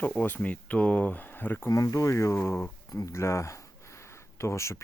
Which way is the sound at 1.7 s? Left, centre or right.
Left.